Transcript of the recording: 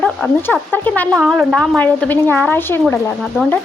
എന്ന് വെച്ചാൽ അത്രയ്ക്ക് നല്ല ആളുണ്ട് ആ മഴയത്ത്. പിന്നെ ഞായറാഴ്ചയും കൂടെ അല്ലായിരുന്നു, അതുകൊണ്ട്.